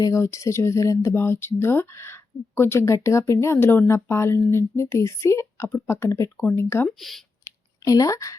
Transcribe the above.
వచ్చేసి చూసారు ఎంత బాగా వచ్చిందో. కొంచెం గట్టిగా పిండి అందులో ఉన్న పాలన్నింటిని తీసి అప్పుడు పక్కన పెట్టుకోండి. ఇంకా ఇలా.